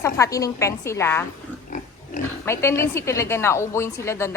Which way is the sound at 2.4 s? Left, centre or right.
Centre.